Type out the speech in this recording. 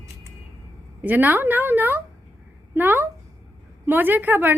যে নাও নাও নাও নাও, মজার খাবার।